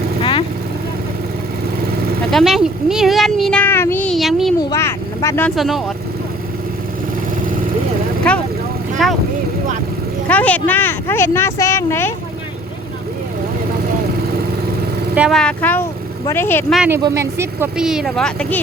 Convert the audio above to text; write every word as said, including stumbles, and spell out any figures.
ฮะ แล้วก็แม่มีเฮือนมีนามียังมีหมู่บ้านบ้านดอนสนด เขาเขา เขาเห็ดหน้าเขาเห็ดหน้าแซงเลย แต่ว่าเขาบ่ได้เห็ดมานี่บ่แม่นสิบกว่าปีแล้วบ่ตะกี้